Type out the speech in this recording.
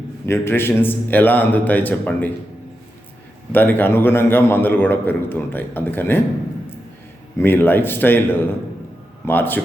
Nutritions ఎలా అందుతాయి చెప్పండి? దానికి అనుగుణంగా మందులు కూడా పెరుగుతూ ఉంటాయి. అందుకనే మీ లైఫ్ స్టైల్ మార్చు.